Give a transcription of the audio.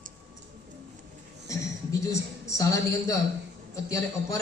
બીજું, શાળાની અંદર અત્યારે અપાર.